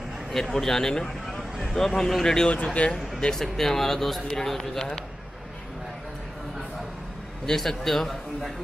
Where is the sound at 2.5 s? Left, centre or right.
Left.